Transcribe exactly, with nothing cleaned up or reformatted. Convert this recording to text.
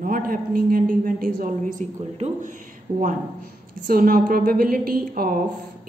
Not happening and event is always equal to one. So now probability of